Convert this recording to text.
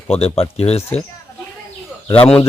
পদে প্রার্থী হয়েছে। রামগঞ্জ।